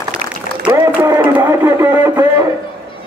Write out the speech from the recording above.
बहुत सारे विधायक ये कह रहे थे।